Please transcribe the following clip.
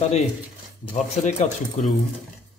Tady 20 deka cukru.